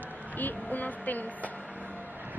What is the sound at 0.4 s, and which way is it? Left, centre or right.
Speech, left.